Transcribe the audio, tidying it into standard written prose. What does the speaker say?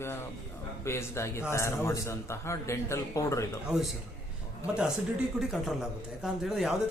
Based ಆಗಿ ತಯಾರು ಮಾಡಿದಂತಹ ಡೆಂಟಲ್ ಪೌಡರ್ ಇದು. ಹೌದು ಸರ್. ಮತ್ತು ಅಸಿಡಿಟಿ ಕೂಡ ಕಂಟ್ರೋಲ್ ಆಗುತ್ತೆ. ಯಾಕಂತ ಹೇಳಿದ್ರೆ ಯಾವುದೇ.